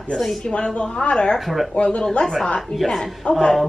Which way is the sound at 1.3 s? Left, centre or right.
Centre.